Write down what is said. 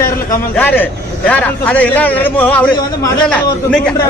யாரு யாரு அதை எல்லா நேரமும் அவரு இல்ல இன்னைக்கு.